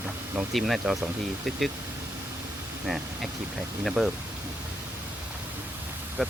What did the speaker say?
ลองจิ้มหน้าจอสองที จึ๊กๆนะ Active Track Enable ก็